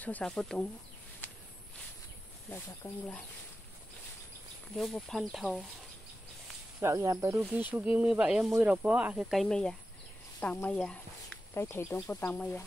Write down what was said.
Sosa pho tong ou. Raja kangla. Khe bo phanthao. Rao ya ba rugi sugi mui ba ye mui rao pho akhe kaimai ya, tangmai ya, kaithai tong pho tangmai ya.